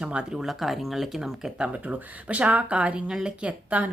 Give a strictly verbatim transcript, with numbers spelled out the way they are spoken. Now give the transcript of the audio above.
മാതിരിയുള്ള കാര്യങ്ങളിലേക്ക് നമുക്ക് എത്താൻ പറ്റുള്ളൂ. പക്ഷെ ആ കാര്യങ്ങളിലേക്ക് എത്താൻ.